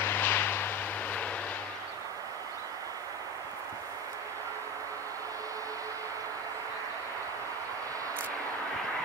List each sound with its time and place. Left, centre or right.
0.0 s vehicle: left